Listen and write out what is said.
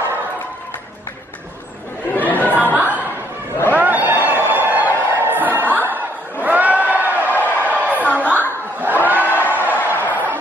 Ça va? Ça va? Ça va?